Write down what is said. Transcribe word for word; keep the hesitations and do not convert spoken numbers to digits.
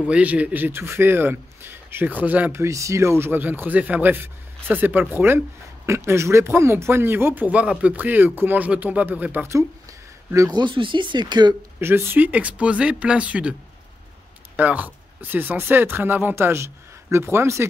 Vous voyez, j'ai tout fait. Euh, je vais creuser un peu ici, là où j'aurais besoin de creuser. Enfin bref, ça c'est pas le problème. Je voulais prendre mon point de niveau pour voir à peu près euh, comment je retombe à peu près partout. Le gros souci, c'est que je suis exposé plein sud. Alors, c'est censé être un avantage. Le problème, c'est